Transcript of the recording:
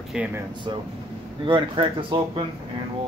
Came in. So I'm going to crack this open and we'll